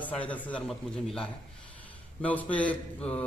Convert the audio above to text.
10,500 मत मुझे मिला है। मैं उस पर।